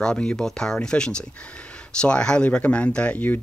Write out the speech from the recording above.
Robbing you both power and efficiency. So I highly recommend that you